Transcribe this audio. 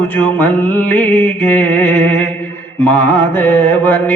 ಮಲ್ಲಿಗೆ ಮಾದೇವ.